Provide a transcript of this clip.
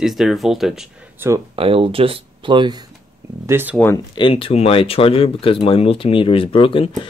Is their voltage. So I'll just plug this one into my charger because my multimeter is broken.